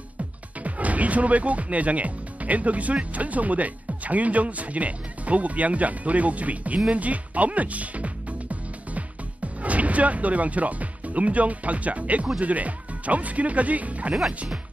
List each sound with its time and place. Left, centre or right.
0.7 s speech: right
6.9 s music: right
12.4 s speech: right